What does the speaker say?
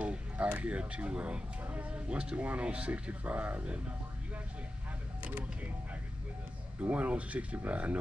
Out here to, what's the one on 65? The one on 65, I know.